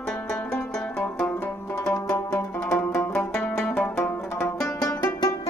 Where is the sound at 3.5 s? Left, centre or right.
Left.